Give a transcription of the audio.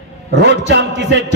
Road জাম কিসের?